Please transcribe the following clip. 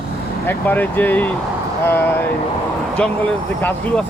একবারে যেই জঙ্গলের যে গাছগুলো আছে।